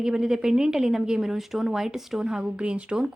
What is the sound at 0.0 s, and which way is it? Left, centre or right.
A woman's voice, centre.